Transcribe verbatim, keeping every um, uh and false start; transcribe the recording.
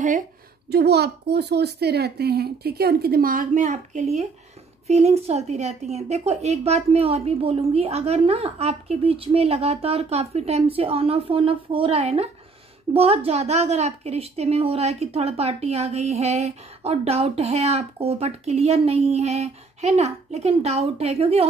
है जो वो आपको सोचते रहते हैं, ठीक है। उनके दिमाग में आपके लिए फीलिंग्स चलती रहती हैं। देखो एक बात मैं और भी बोलूँगी, अगर ना आपके बीच में लगातार काफ़ी टाइम से on off on off हो रहा है ना, बहुत ज़्यादा अगर आपके रिश्ते में हो रहा है कि थर्ड पार्टी आ गई है और डाउट है आपको, बट क्लियर नहीं है, है ना, लेकिन डाउट है क्योंकि।